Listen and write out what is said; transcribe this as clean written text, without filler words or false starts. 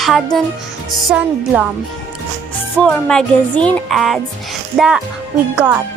Haddon Sundblom for magazine ads that we got.